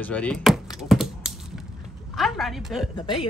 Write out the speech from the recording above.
Ready? I'm ready. The.